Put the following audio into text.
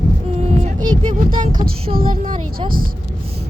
İlk bir buradan kaçış yollarını arayacağız.